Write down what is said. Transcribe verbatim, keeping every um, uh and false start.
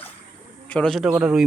ছোটো ছোটো করে রুই।